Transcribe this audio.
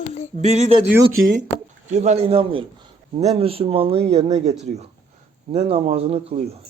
Biri de diyor ki, diyor ben inanmıyorum. Ne Müslümanlığın yerine getiriyor, ne namazını kılıyor.